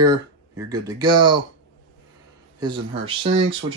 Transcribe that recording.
You're good to go. His and her sinks, which